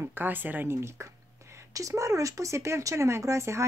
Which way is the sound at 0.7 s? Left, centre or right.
Right.